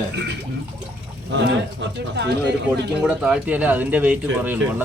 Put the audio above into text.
ഇതിന് ഒരു പൊടിക്കും കൂടെ താഴ്ത്തിയാലേ അതിന്റെ വെയിറ്റ് കുറയുള്ളൂ.